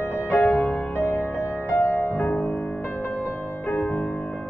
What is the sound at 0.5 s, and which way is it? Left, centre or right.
Music, centre.